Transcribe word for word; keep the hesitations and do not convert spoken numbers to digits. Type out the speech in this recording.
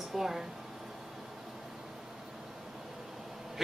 Born.